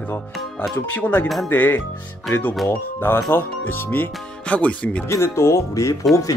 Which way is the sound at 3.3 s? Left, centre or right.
Left.